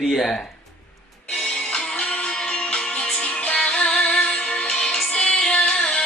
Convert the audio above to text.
Dia.